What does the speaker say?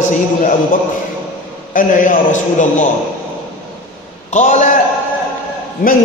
سيدنا أبو بكر: أنا يا رسول الله. قال: من